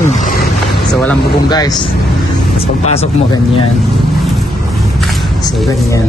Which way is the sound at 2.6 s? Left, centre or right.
Centre.